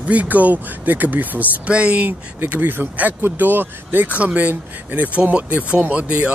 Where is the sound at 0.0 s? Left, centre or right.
Right.